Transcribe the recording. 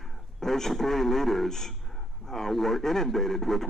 Those three leaders were inundated with